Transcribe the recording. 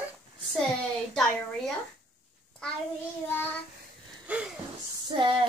Say diarrhea. Diarrhea. Say.